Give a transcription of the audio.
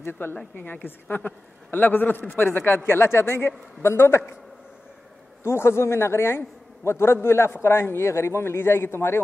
तो अल्लाह के यहाँ किसका अल्लाह को ज़रूरत है तुम्हारी ज़कात की। अल्लाह चाहते हैं कि बंदों तक तू खज़ू मिन अग़नियाइहिम व तुरद्दु इला फ़ुक़राइहिम, ये गरीबों में ली जाएगी तुम्हारे।